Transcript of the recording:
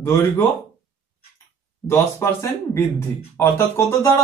দৈর্ঘ্য 10% বৃদ্ধি, অর্থাৎ কত দ্বারা?